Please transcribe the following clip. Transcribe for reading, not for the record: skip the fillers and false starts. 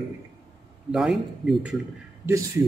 Line, neutral. This fuse.